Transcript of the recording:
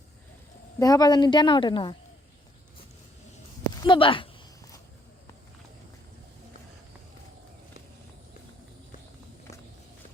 দেখা পাজানি ডেনা ওঠে না বাবা।